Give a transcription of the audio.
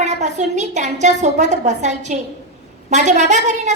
लहानपणापासून मी त्यांच्यासोबत बसायचे. माझे बाबा घरी.